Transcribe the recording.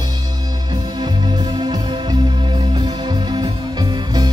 (no speech)